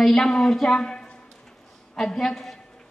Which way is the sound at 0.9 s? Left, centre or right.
Centre.